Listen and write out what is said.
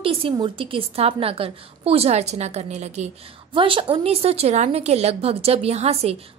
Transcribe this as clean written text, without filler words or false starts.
सी मूर्ति की स्थापना कर पूजा अर्चना करने लगे। वर्ष 1994 के लगभग जब यहाँ से